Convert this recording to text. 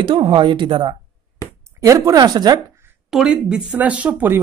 হয় এটি দ্বারা। এরপরে আসা যাক তড়িৎ বিশ্লেষ্য।